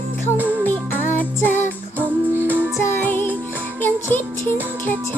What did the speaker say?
คงไม่อาจจะข่มใจ ยังคิดถึงแค่เธอ